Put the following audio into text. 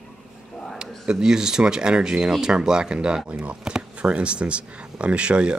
It uses too much energy and it'll turn black and die. For instance, let me show you.